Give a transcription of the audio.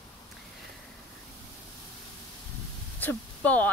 To buy.